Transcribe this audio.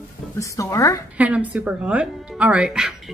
The store, and I'm super hot. All right.